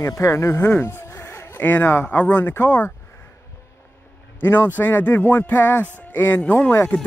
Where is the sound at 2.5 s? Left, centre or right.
Left.